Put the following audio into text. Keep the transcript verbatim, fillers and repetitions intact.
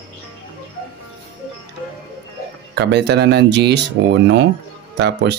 Kabaliktaran ng diyes, uno. Tapos